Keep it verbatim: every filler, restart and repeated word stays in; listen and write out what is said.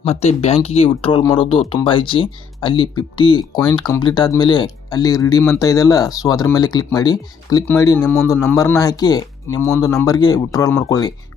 ಮತ್ತು ಬ್ಯಾಂಕಿಗೆ ವಿತ್ಡ್ರಾಲ್ ಮಾಡೋದು ತುಂಬ ಈಜಿ. ಅಲ್ಲಿ fifty coin complete ಆದಮೇಲೆ ಅಲ್ಲಿ ರಿಡೀಮ್ ಅಂತ ಇದೆಯಲ್ಲ, ಸೊ ಅದ್ರ ಮೇಲೆ ಕ್ಲಿಕ್ ಮಾಡಿ. ಕ್ಲಿಕ್ ಮಾಡಿ ನಿಮ್ಮೊಂದು ನಂಬರ್ನ ಹಾಕಿ ನಿಮ್ಮೊಂದು ನಂಬರ್ಗೆ ವಿತ್ಡ್ರಾಲ್ ಮಾಡ್ಕೊಳ್ಳಿ.